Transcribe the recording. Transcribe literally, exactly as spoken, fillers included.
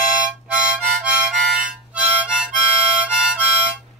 (no speech)